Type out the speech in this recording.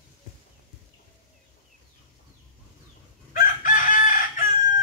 (no speech)